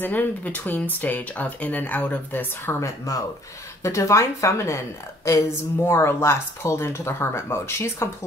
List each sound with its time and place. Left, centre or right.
0.0 s speech: left
5.9 s speech: left